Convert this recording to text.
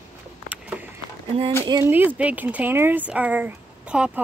And then in these big containers are pawpaw.